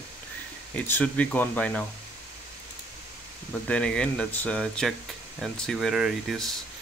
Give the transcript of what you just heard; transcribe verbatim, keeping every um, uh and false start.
It should be gone by now, but then again, let's uh, check and see whether it is.